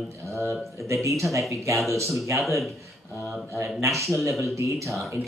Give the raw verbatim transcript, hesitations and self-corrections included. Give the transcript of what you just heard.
Uh, the data that we gathered, so we gathered uh, uh, national level data in